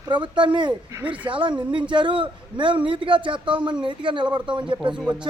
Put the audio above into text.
ప్రభుత్వాన్ని మీరు చాలా నిందించారు, మేము నీతిగా చేస్తామని నీతిగా నిలబడతామని చెప్పేసి వచ్చారు.